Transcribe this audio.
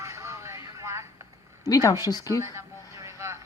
Witam wszystkich.